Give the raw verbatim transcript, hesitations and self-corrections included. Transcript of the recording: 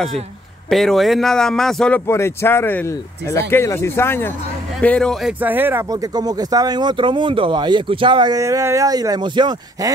Así. Pero es nada más solo por echar el, el aquella, la cizaña. Pero exagera porque como que estaba en otro mundo, va, y escuchaba y la emoción.